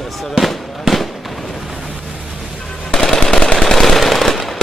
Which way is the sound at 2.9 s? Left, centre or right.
Centre.